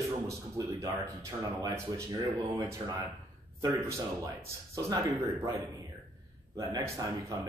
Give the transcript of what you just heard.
This room was completely dark. You turn on a light switch and you're able to only turn on 30% of the lights. So it's not going to be very bright in here. But next time you come